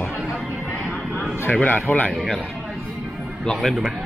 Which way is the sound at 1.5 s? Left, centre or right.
Left.